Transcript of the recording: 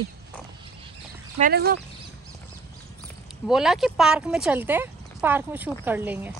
मैंने तो बोला कि पार्क में चलते हैं, पार्क में शूट कर लेंगे।